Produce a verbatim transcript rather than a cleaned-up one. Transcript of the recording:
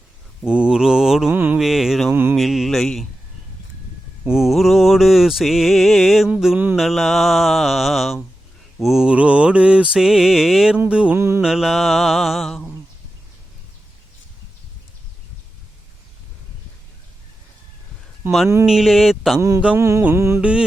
ஊரோடும் வேறும் இல்லை, ஊரோடு சேர்ந்துண்ணலாம், ஊரோடு சேர்ந்து உண்ணலாம். மண்ணிலே தங்கம் உண்டு.